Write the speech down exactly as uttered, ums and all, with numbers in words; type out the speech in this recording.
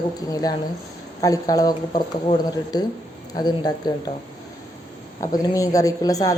കുക്കിങ്ങിലാണ്. കളിക്കാളതൊക്കെ പുറത്ത് കൊടുന്നിട്ടിട്ട് അത് ഉണ്ടാക്കുക കേട്ടോ. അപ്പോൾ ഇതിന് മീൻ കറിക്കുള്ള സാധനം.